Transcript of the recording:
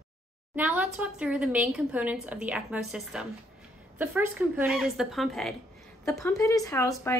Now let's walk through the main components of the ECMO system. The first component is the pump head. The pump head is housed by